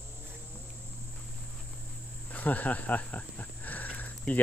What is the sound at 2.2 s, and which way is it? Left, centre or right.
Cricket, left.